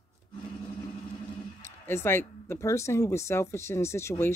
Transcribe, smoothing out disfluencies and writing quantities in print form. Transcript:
It's like the person who was selfish in the situation.